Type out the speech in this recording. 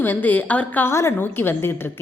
வந்து அவர் காலை நோக்கி வந்துகிட்டு இருக்கு.